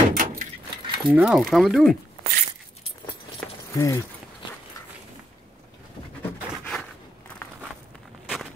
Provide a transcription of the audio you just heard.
Nou, gaan we doen. Hey.